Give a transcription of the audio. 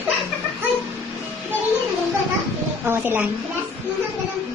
Oo, sila.